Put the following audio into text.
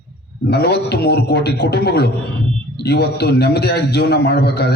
43 ಕೋಟಿ ಕುಟುಂಬಗಳು ಇವತ್ತು ನೆಮ್ಮದಿಯಾಗಿ ಜೀವನ ಮಾಡಬೇಕಾದ್ರೆ.